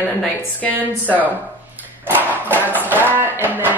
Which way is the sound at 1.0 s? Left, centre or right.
Left.